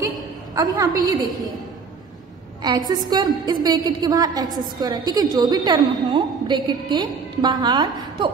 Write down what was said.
अब यहाँ पे ये देखिए एक्स स्क्वायर, इस ब्रैकेट के बाहर एक्स स्क्वायर है, ठीक है। जो भी टर्म हो ब्रैकेट के बाहर तो।